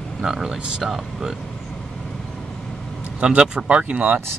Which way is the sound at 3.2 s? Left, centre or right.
Right.